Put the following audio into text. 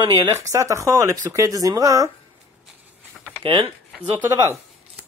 אני אלך קצת אחורה לפסוקי דזמרה, כן? זה אותו דבר.